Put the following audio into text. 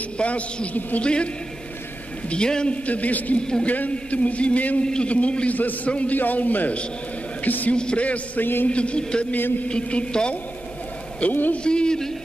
Espaços de poder, diante deste empolgante movimento de mobilização de almas que se oferecem em devotamento total, a ouvir.